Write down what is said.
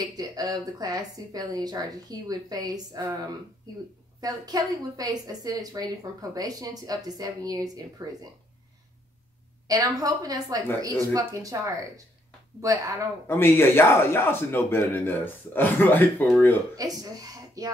Of the class 2 felony charge, he would face Kelly would face a sentence ranging from probation to up to 7 years in prison. And I'm hoping that's like for each fucking charge. But I don't. I mean, yeah, y'all should know better than us. Like, for real. It's just, y'all.